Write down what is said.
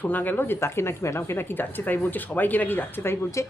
শোনা গেল যে তাকে নাকি, ম্যাডামকে নাকি যাচ্ছে তাই বলছে, সবাইকে নাকি যাচ্ছে তাই বলছে।